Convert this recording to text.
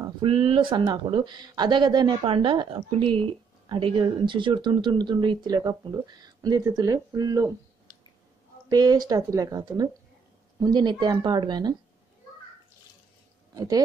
Full ಸಣ್ಣ ಆಪುಂಡು. ಅದಗದನೆ ಪಾಂಡ ಪುಲಿ ಅಡಿಗೆ ಒಂಚೂರು ತುಂಡು ತುಂಡು ತುಂಡು ಇತ್ತಿಲೆಕ ಆಪುಂಡು. ಉಂದೆತ್ತೆ ತುಲೆ ಫುಲ್ಲು ಪೇಸ್ಟ್ ಆತಿಲೆಕ ಆತುಂಡು. ಉಂದೆನ್ ಇತ್ತೆ ಯಾನ್ ಪಾಡುವೆನ್. ಇತ್ತೆ.